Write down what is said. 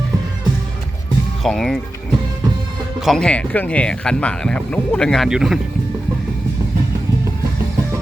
ของแห่เครื่องแห่ขันหมากนะครับนู้นงานอยู่นู่น